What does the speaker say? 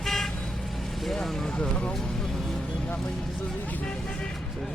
ফেরানো যাবে না।